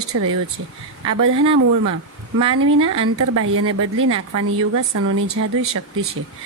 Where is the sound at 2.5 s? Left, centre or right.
Right.